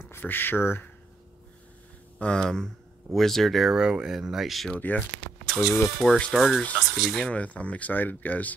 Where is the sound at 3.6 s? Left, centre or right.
Centre.